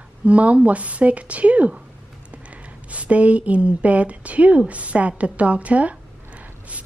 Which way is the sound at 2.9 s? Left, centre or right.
Right.